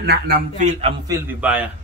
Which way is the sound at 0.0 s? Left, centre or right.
Right.